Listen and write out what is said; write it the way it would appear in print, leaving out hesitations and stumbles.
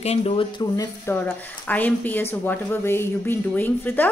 Can do it through NIFT or IMPS or whatever way you've been doing for the